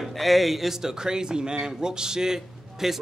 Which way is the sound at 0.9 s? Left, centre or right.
Right.